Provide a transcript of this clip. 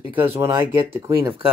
Because when I get the Queen of Cups,